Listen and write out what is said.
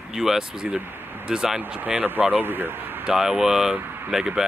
US was either designed in Japan or brought over here. Daiwa, Megabass.